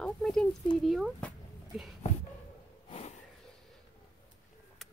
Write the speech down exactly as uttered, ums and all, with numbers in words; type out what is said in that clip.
Auch mit ins Video.